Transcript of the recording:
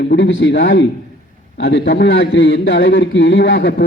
முடிவு செய்தால் அது தமிழ்நாட்டிலே எந்த அளவிற்கு இழிவாக.